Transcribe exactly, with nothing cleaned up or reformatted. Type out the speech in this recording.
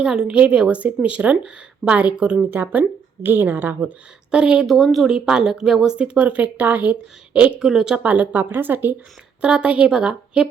घालून हे व्यवस्थित मिश्रण बारीक करून इथे आपण घेणार आहोत. तर हे दोन जोडी पालक व्यवस्थित परफेक्ट आहेत एक किलोच्या पालक पापडासाठी. तर आता हे बघा, हे.